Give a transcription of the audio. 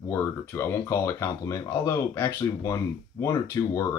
word or two. I won't call it a compliment, although actually one or two were.